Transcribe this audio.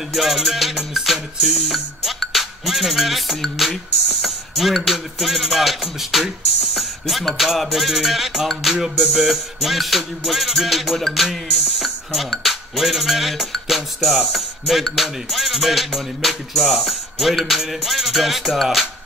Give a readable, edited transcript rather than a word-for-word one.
Y'all living in insanity. You can't really see me. You ain't really feeling my chemistry. This my vibe, baby. I'm real, baby. Let me show you what I mean. Huh. Wait a minute, don't stop. Make money, make money, make it drop. Wait a minute, don't stop.